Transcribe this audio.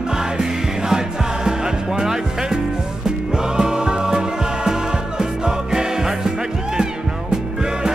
Mighty high time. That's what I came for. Roll out los toques. That's Mexican, you know.